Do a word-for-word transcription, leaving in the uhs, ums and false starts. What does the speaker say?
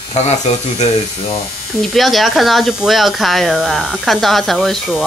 他那时候住这的时候，你不要给他看到，他就不会要开了啊！看到他才会说。